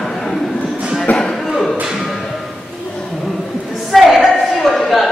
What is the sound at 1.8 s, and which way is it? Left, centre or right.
Music, centre.